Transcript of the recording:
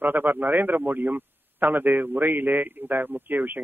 பிரதமர் நரேந்திர மோடியும் தனது உரையிலே இந்த முக்கிய விஷயங்கள்.